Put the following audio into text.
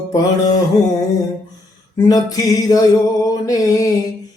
પણ હું નથી રહ્યો ને.